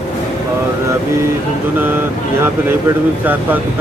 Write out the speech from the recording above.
और अभी समझो ना यहाँ पे नई पेड़ में 4-5 दुकान।